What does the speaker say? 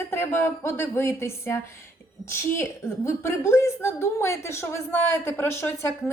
Треба подивитися. Чи ви приблизно думаєте, що ви знаєте, про що ця книга?